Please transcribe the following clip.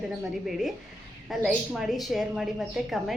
ಮರಿಬೇಡಿ. ಲೈಕ್ ಮಾಡಿ, ಶೇರ್ ಮಾಡಿ ಮತ್ತು ಕಮೆಂಟ್.